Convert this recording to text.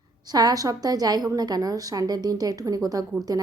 সারা সপ্তাহে যাই হোক না কেন, সানডের দিনটা একটুখানি কোথাও ঘুরতে না।